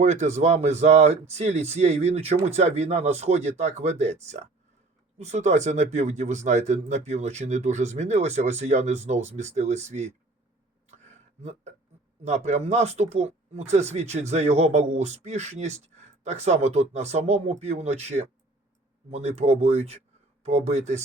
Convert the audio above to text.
Говорити з вами за цілі цієї війни, чому ця війна на сході так ведеться. Ну, ситуація на півдні, ви знаєте, на півночі не дуже змінилася. Росіяни знов змістили свій напрям наступу. Ну, це свідчить за його малу успішність. Так само тут на самому півночі вони пробують пробитися.